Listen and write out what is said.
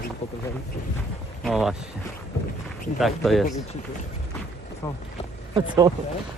No właśnie. I tak to jest. Co? Co?